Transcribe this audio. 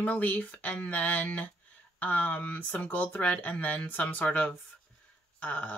A leaf and then some gold thread and then some sort of